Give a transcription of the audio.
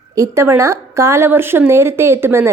ഇത്തവണ കാലവർഷം നേരത്തെ എത്തുമെന്ന്.